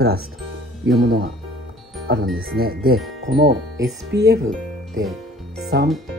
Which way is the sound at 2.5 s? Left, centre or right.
Right.